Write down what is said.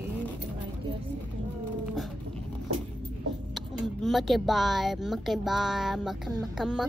And I guess you can do Monkey bye, monkey bye, monkey, monkey, monkey.